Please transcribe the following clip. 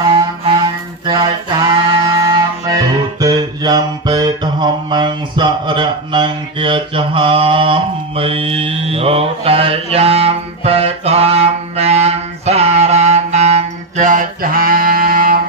ណំ គច្ឆាមិ។ ទុតិយម្បិ ធម្មំ សរណំ គច្ឆាមិ។ ទុតិយម្បិ ធម្មំ សរណំ គច្ឆា